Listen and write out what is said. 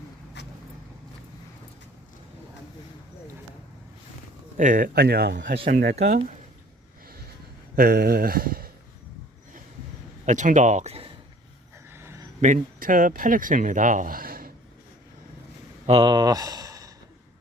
예, 안녕하십니까? 청덕 민트 펠릭스입니다.